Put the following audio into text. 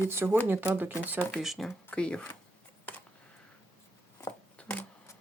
Від сьогодні та до кінця тижня. Київ. Так.